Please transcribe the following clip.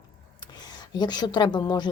Якщо треба, можете.